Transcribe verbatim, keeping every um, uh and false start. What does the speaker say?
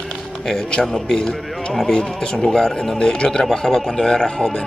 Eh, Chernobyl, Chernobyl es un lugar en donde yo trabajaba cuando era joven.